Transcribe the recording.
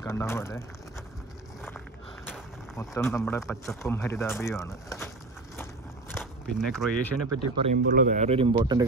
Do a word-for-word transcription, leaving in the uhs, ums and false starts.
കണ്ട പോലെ മൊത്തം നമ്മുടെ പച്ചപ്പും ഹരിതാഭയുമാണ്. പിന്നെ ക്രൊയേഷ്യനെ പറ്റി പറയുമ്പോൾ വേറൊരു ഇമ്പോർട്ടന്റ്.